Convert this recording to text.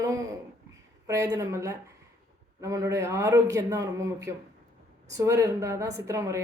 பிரயோஜனம் இல்லை, நம்மளுடைய ஆரோக்கியம்தான் ரொம்ப முக்கியம். சுவர் இருந்தால் தான் சித்திரம் வரைய.